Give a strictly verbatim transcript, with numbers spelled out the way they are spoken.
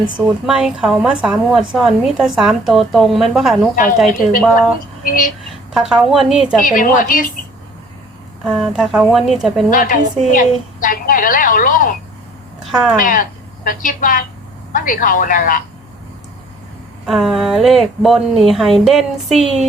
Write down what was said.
สูตรใหม่เขามาสามงวดซ้อนมีแต่สามโตวตรงแมันบ่ค่ะหนูเข้าใจถือบ่ ถ้าเขางวดนี้จะเป็นงวดที่ อ่า ถ้าเขางวดนี้จะเป็นงวดที่สี่ แต่แม่ก็เลยเอาลง ค่ะ แม่ก็คิดว่ามันสิเขานั่นล่ะ อ่า เลขบนนี่ให้เด่นสี่